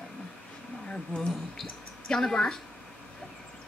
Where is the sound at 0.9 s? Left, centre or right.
Left.